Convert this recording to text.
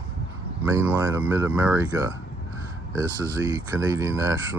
Main line of Mid-America. This is the Canadian National.